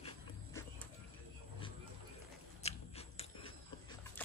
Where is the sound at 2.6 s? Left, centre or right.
Centre.